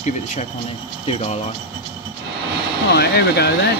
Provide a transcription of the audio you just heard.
Give it the check on the doodah light. Right, here we go then.